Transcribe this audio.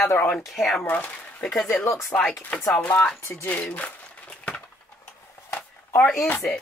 On camera because it looks like it's a lot to do. Or is it?